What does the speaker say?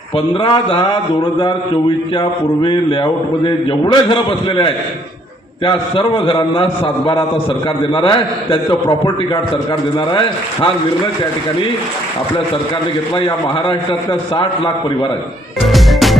15/10/2024च्या पूर्वी लेआउटमध्ये जेवढे घरं बसलेले आहेत, त्या सर्व घरांना सातबारा आता सरकार देणार आहे, त्यांचं प्रॉपर्टी कार्ड सरकार देणार आहे. हा निर्णय त्या ठिकाणी आपल्या सरकारने घेतला. या महाराष्ट्रातल्या 60 लाख परिवार आहेत.